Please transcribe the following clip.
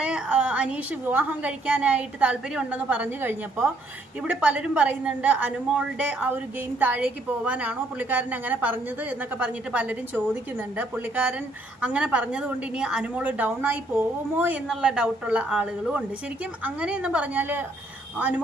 അനീഷ് വിവാഹം കഴിക്കാനായിട്ട് താല്പര്യമുണ്ടെന്ന് പറഞ്ഞു കഴിഞ്ഞപ്പോൾ ഇവിടെ പലരും പറയുന്നുണ്ട് അനുമോളുടെ ആ ഒരു ഗെയിം താഴേക്ക് പോവാനാണോ പുള്ളിക്കാരൻ അങ്ങനെ പറഞ്ഞത് എന്നൊക്കെ പറഞ്ഞിട്ട് പലരും ചോദിക്കുന്നുണ്ട്. പുള്ളിക്കാരൻ അങ്ങനെ പറഞ്ഞതുകൊണ്ട് ഇനി അനുമോള് ഡൗൺ ആയി പോവുമോ എന്നുള്ള ഡൗട്ടുള്ള ആളുകളും ഉണ്ട്. ശരിക്കും അങ്ങനെയെന്ന് പറഞ്ഞാൽ.